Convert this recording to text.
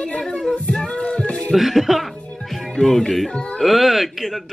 Go on, Gate. Get it.